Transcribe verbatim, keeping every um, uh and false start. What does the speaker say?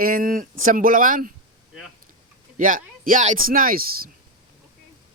In Sambulawan? Yeah. Yeah, yeah, it's nice.